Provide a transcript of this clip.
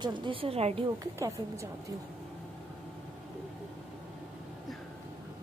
जल्दी से रेडी होके कैफ़े में जाती हूँ।